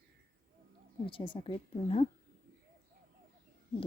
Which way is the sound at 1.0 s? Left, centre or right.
Centre.